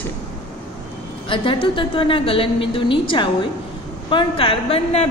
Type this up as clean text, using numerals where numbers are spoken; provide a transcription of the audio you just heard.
અધાતુ તત્વના ગલનબિંદુ નીચા હોય, પણ કાર્બનના